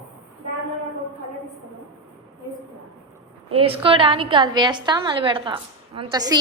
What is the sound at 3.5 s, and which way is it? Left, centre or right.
A woman's voice, centre.